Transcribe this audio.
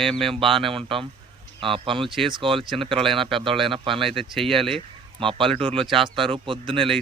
మేము బాగానే ఉంటాం. పనులు చేసుకోవాలి, చిన్నపిల్లలైనా పెద్దవాళ్ళైనా పనులు అయితే చెయ్యాలి. మా పల్లెటూరులో చేస్తారు. పొద్దున్నే.